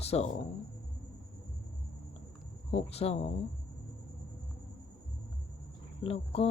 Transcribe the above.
2 6 2แล้วก็